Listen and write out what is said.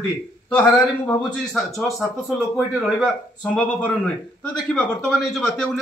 ତ ହାରାହାରି ମୁଁ ଭାବୁଛି 600-700 ଲୋକ ଏଠି ରହିବା ସମ୍ଭବପର ନୁହେଁ। ତ ଦେଖିବା ବର୍ତ୍ତମାନ ଏଇ ଯୋଉ ବାତ୍ୟାକୁ।